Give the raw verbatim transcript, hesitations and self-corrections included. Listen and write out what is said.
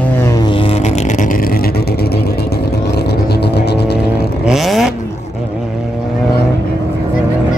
(no speech)